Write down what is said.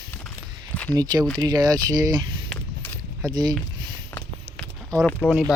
નીચે ઉતરી રહ્યા છીએ. હજી ઓવરફ્લોની.